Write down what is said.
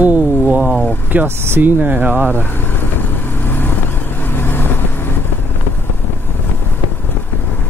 ओ वाह क्या सीन है यार।